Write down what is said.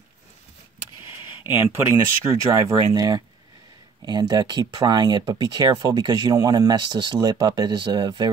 And putting the screwdriver in there and keep prying it. But be careful because you don't want to mess this lip up. It is a very